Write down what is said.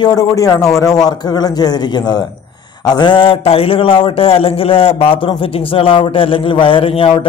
ോടുകൂടിയാണ് ഓരോ വർക്കുകളും ചെയ്തിരിക്കുന്നത്. അത് ടൈലുകളാവട്ടെ, അല്ലെങ്കിൽ ബാത്റൂം ഫിറ്റിങ്സുകളാവട്ടെ, അല്ലെങ്കിൽ വയറിംഗ് ആവട്ടെ.